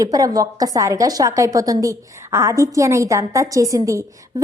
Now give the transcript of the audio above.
త్రిపుర ఒక్కసారిగా షాక్ అయిపోతుంది. ఆదిత్యన ఇదంతా చేసింది.